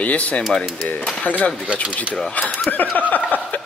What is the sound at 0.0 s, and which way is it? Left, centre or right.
Speech, left.